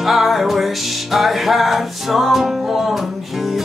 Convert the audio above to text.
I wish I had someone here.